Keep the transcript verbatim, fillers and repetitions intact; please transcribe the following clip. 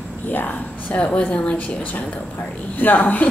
Yeah. So it wasn't like she was trying to go party. No.